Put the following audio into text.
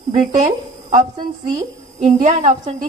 Britain, option C, India and option D,